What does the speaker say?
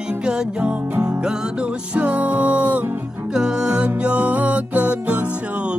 ကညီ ကဒိၣ်ဆိ ကညီကဒိၣ်ဆိ